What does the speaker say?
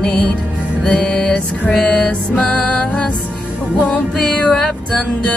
Need this Christmas won't be wrapped under.